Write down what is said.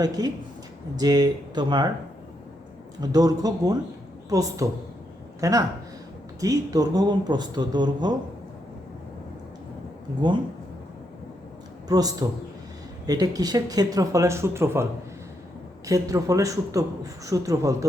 কি যে তোমার দৈর্ঘ্য গুণ প্রস্থ, তাই না? কি? দৈর্ঘ্য গুণ প্রস্থ, দৈর্ঘ্য গুণ প্রস্থ। এটা কিসের? ক্ষেত্রফলের সূত্রফল, ক্ষেত্রফলের সূত্রফল। তো।